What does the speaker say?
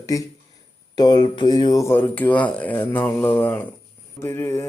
Toll പിരിവ് കുറയ്ക്കുക എന്നുള്ളതാണ്. പിരിവ്.